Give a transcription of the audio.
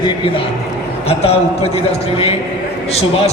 देवीला आता उपस्थित असलेले सुभाष.